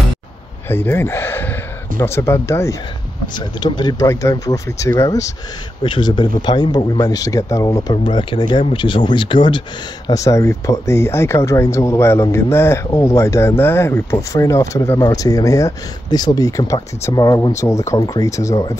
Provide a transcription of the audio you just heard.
How you doing? Not a bad day. So the dumper did break down for roughly 2 hours, which was a bit of a pain, but we managed to get that all up and working again, which is always good. So we've put the ACO drains all the way along in there, all the way down there. We've put 3.5 ton of MRT in here. This will be compacted tomorrow once all the concrete has